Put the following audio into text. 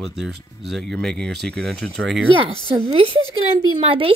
Is that you're making your secret entrance right here? Yeah, so this is going to be my base.